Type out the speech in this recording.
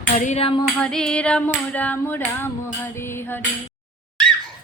Hare Ram Hare Ram Ram Ram Hare Hare.